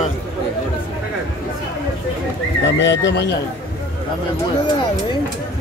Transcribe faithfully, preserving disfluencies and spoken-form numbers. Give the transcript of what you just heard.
Dame date mañana. Dame bueno.